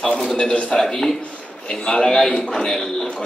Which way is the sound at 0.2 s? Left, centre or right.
Left.